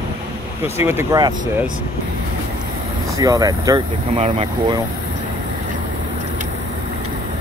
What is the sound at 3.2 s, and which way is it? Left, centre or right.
Speech, centre.